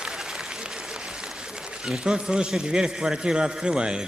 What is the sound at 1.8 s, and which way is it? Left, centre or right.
A man's voice, centre.